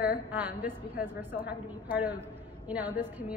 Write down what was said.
Just because we're so happy to be part of, you know, this community.